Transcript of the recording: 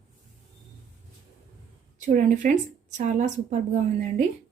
చూడండి ఫ్రెండ్స్, చాలా సూపర్గా ఉందండి.